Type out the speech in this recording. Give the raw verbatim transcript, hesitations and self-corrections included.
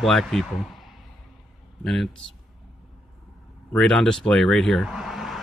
Black people. And it's right on display right here.